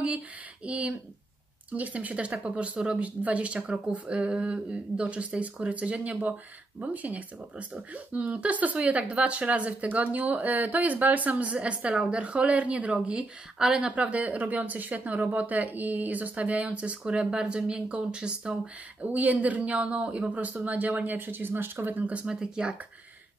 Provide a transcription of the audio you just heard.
I nie chcę mi się też tak po prostu robić 20 kroków do czystej skóry codziennie, bo mi się nie chce po prostu. To stosuję tak 2-3 razy w tygodniu. To jest balsam z Estée Lauder, cholernie drogi, ale naprawdę robiący świetną robotę i zostawiający skórę bardzo miękką, czystą, ujędrnioną i po prostu ma działanie przeciwzmarszczkowe ten kosmetyk jak